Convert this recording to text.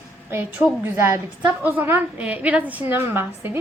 Çok güzel bir kitap. O zaman biraz içinden bahsedeyim.